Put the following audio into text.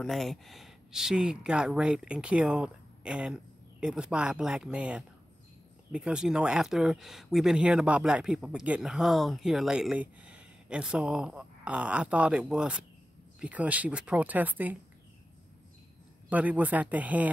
Name. She got raped and killed, and it was by a black man. Because, you know, after we've been hearing about black people getting hung here lately, and so I thought it was because she was protesting, but it was at the hand.